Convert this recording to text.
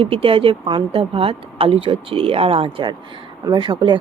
রেসিপিতে আছে পান্তা ভাত, আলু চচ্চড়ি আর আচার। আমরা সকলে।